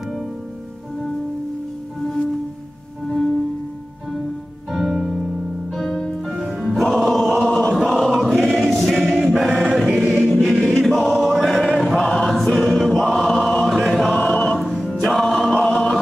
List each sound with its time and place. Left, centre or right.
3.1 s music: centre
4.6 s music: centre
7.4 s chant: centre
7.7 s choir: centre
9.1 s choir: centre
12.0 s choir: centre
14.2 s choir: left
14.6 s music: centre